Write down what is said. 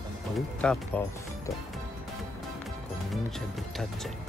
Tutto a posto. Comunque c'è brutta gente.